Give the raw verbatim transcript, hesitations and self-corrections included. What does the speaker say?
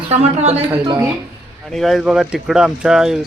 टमाटर आलाय तो घे. आणि काय बघा, तिकडं आमच्या.